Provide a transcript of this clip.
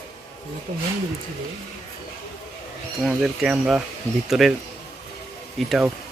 একটা মন্দির ছিল। তোমাদেরকে আমরা ভিতরের এটাও।